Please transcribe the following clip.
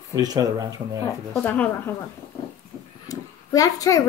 We just try the ranch one right after this. Hold on, hold on, hold on. We have to try.